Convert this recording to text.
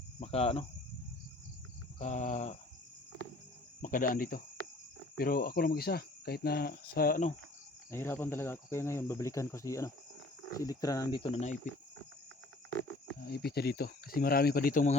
Makadaan dito. Pero ako lang mag-isa kahit na sa ano, nahirapan talaga ako. Kaya ngayon babalikan ko si Elektra nandito na naipit. Naipit siya dito kasi marami pa dito mga